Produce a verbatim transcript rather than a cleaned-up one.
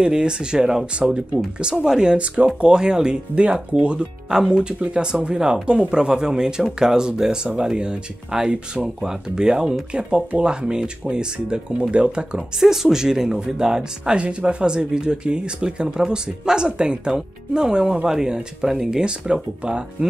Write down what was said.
Interesse geral de saúde pública. São variantes que ocorrem ali de acordo à multiplicação viral, como provavelmente é o caso dessa variante A Y quatro B A um, que é popularmente conhecida como Deltacron. Se surgirem novidades, a gente vai fazer vídeo aqui explicando para você. Mas até então, não é uma variante para ninguém se preocupar.